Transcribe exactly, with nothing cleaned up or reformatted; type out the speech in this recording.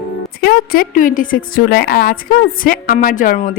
আজকে হচ্ছে twenty six July আর আজকে হচ্ছে আমার জন্মদিন।